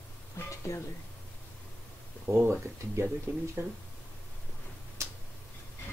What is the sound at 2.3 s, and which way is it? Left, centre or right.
Speech, right.